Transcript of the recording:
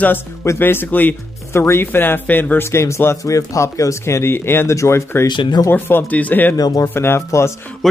Us with basically 3 FNAF Fanverse games left. We have Pop Goes Candy and The Joy of Creation. No more Flumpty's and no more FNAF Plus.